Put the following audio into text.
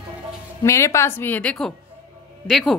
मेरे पास भी है, देखो देखो।